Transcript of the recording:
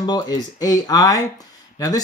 Symbol is AI. Now this